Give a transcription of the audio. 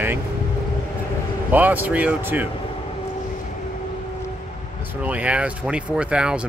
Boss 302. This one only has 24,000